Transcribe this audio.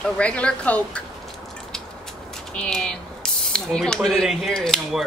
A regular Coke. And when we put it in here, it didn't work.